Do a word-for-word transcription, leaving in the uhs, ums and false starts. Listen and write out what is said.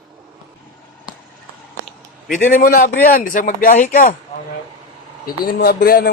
Pwede ni mo na abrihan, bisag magbiyahe ka. Pwede ni mo abrihan.